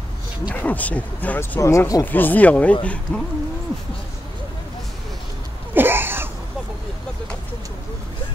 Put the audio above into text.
C'est moins qu'on puisse dire, oui.